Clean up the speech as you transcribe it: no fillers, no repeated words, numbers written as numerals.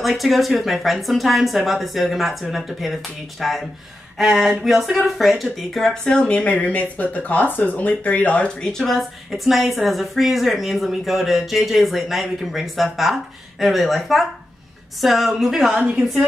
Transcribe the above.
I like to go to with my friends sometimes, so I bought this yoga mat so I don't have to pay the fee each time. And we also got a fridge at the EcoRep sale. Me and my roommate split the cost, so it was only $30 for each of us. It's nice, it has a freezer. It means when we go to JJ's late night, we can bring stuff back, and I really like that. So moving on, you can see